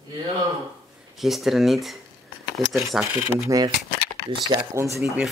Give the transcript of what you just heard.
Ja. Gisteren niet. Gisteren zag je het niet meer. Dus ja, kon ze niet meer.